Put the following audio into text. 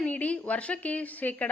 ನೀಡಿ ವರ್ಷಕ್ಕೆ ಶೇಕಡ.